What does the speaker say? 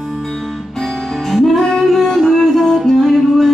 And I remember that night when.